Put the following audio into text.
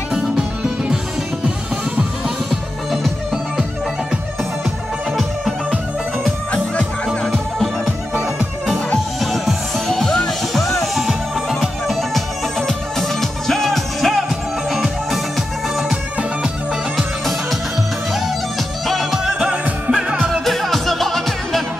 Çek, çek. Vay vay vay, bir ardı asmanıyla.